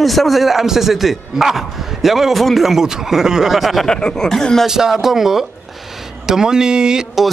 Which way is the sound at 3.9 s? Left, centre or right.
Centre.